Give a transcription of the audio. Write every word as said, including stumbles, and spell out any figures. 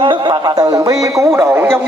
Đức Phật từ bi cứu độ vong.